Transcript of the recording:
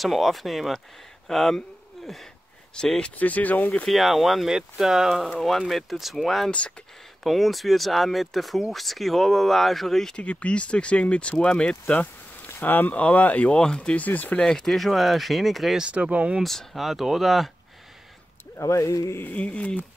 Zum Aufnehmen. Seht, das ist ungefähr 1 Meter, 1,20 Meter. Bei uns wird es 1,50 Meter. Ich habe aber auch schon richtige Piste gesehen mit 2 Meter. Aber ja, das ist vielleicht eh schon eine schöne Größe da bei uns, auch da. Aber ich